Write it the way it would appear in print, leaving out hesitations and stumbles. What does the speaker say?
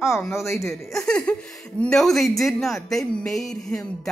Oh, no, they didn't. No, they did not. They made him